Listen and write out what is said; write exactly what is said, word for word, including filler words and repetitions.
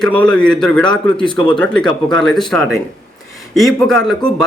క్రమంలో వీరిద్దరు విడాకులు తీసుకోబోతున్నట్లు ఇక పుకార్లు అయితే స్టార్ట్ అయింది. ఈ పుకార్లకు.